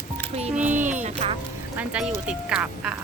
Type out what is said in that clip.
Three Mermaids นะคะ มันจะอยู่ติดกับ